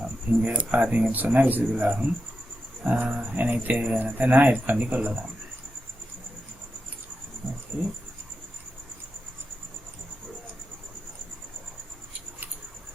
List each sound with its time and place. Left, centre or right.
0.4 s speech: right
7.7 s speech: right